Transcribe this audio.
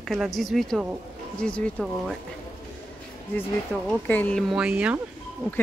قيلا 18 اورو، 18 euros، ouais، 18 اورو. كاين ال moyen.